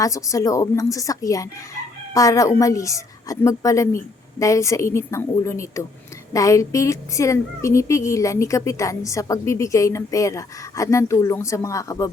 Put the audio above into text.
Sa loob ng sasakyan para umalis at magpalamig dahil sa init ng ulo nito. Dahil pilit silang pinipigilan ni Kapitan sa pagbibigay ng pera at ng tulong sa mga kababayan.